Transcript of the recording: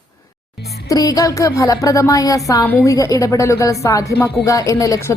സ്ത്രീകൾക്ക് ഫലപ്രദമായ സാമൂഹിക ഇടപെടലുകൾ സാധ്യമാക്കുക എന്ന ലക്ഷ്യത്തോടെ.